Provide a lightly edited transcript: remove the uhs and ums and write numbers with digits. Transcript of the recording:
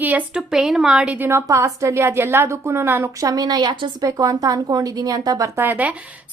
ಎಷ್ಟು pain ಮಾಡಿದೀನೋ past ಅಲ್ಲಿ, ಅದೆಲ್ಲದಕ್ಕೂ ನಾನು ಕ್ಷಮೆನ ಯಾಚಿಸ್ಬೇಕು ಅಂತ ಅನ್ಕೊಂಡಿದೀನಿ ಅಂತ ಬರ್ತಾ ಇದೆ.